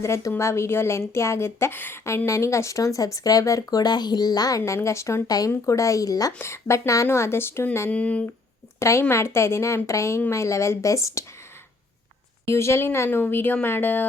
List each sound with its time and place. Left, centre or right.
0.0 s speech: left
6.4 s speech: left
7.9 s speech: centre
8.8 s speech: left
12.5 s speech: left